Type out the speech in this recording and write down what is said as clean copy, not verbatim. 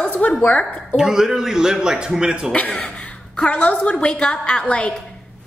Would work. You literally live like 2 minutes away. Carlos would wake up at like